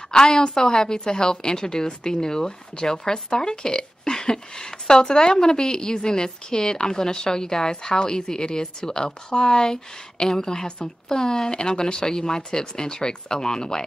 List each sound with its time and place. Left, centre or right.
0.1 s a woman's voice: left